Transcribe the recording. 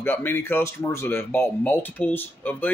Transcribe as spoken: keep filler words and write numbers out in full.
I've got many customers that have bought multiples of these.